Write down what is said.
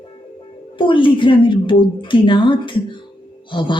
পল্লীগ্রামের বদ্যিনাথ অবাক।